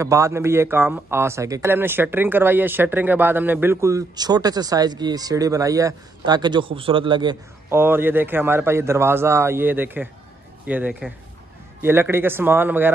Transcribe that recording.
बाद में भी ये काम आ सके। पहले हमने शटरिंग करवाई है, शटरिंग के बाद हमने बिल्कुल छोटे से साइज़ की सीढ़ी बनाई है ताकि जो खूबसूरत लगे। और ये देखें हमारे पास ये दरवाज़ा, ये देखें ये लकड़ी के सामान वगैरह।